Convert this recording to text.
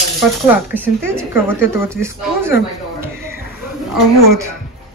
Подкладка синтетика, вот это вот вискоза. Вот.